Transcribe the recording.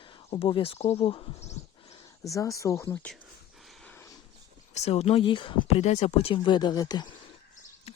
Обов'язково засохнуть. Все одно їх прийдеться потім видалити.